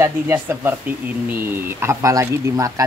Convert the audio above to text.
Jadinya seperti ini, apalagi dimakan.